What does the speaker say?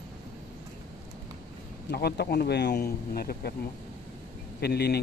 Nakontak ko na ba yung na-repair mo? Kenlining.